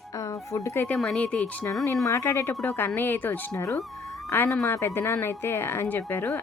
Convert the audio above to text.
ఫుడ్కి అయితే మనీ అయితే ఇచ్చినాను. నేను మాట్లాడేటప్పుడు ఒక అన్నయ్య అయితే వచ్చినారు. ఆయన మా పెద్దనాన్న అయితే అని చెప్పారు.